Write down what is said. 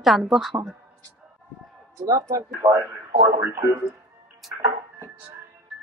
长得不好。 432.